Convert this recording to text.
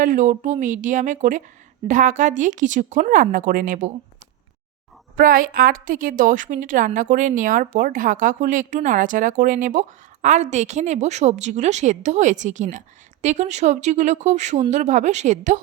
Low to মিডিয়ামে করে ঢাকা দিয়ে কিছুক্ষণ রান্না করে নেব। প্রায় 8 থেকে 10 মিনিট রান্না করে নেওয়ার পর ঢাকা খুলে একটু নাড়াচাড়া করে নেব আর দেখে নেব সবজিগুলো সেদ্ধ হয়েছে কিনা। দেখুন, সবজিগুলো খুব সুন্দরভাবে সেদ্ধ।